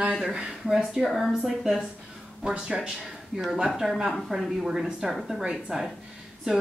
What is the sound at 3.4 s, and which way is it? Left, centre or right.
A woman's voice, centre.